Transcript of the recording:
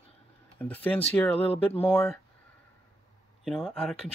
And the fins here a little bit more, you know, out of control.